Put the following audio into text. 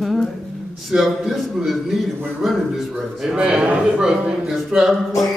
Self-discipline is needed when running this race. Amen. And striving for